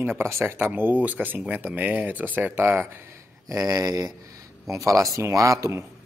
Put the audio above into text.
Para acertar mosca a 50 metros, acertar, vamos falar assim, um átomo.